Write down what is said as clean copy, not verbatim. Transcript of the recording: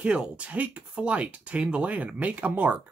Kill, take flight, tame the land, make a mark.